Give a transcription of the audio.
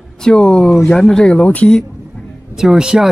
就沿着这个楼梯就下。